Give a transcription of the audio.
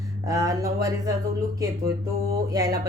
नऊवारीचा जो लुक येतोय तो यायला पाहिजे.